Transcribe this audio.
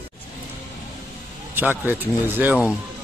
Chocolate Museum.